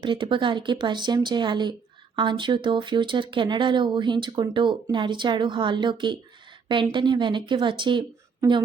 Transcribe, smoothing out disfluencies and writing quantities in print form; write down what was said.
ప్రతిభ గారికి పరిచయం చేయాలి. అంశుతో ఫ్యూచర్ కెనడాలో ఊహించుకుంటూ నడిచాడు హాల్లోకి. వెంటనే వెనక్కి వచ్చి, నువ్వు.